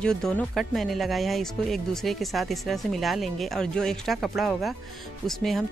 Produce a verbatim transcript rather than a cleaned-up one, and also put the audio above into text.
जो दोनों कट मैंने लगाया है इसको एक दूसरे के साथ इस तरह से मिला लेंगे और जो एक्स्ट्रा कपड़ा होगा उसमें हम।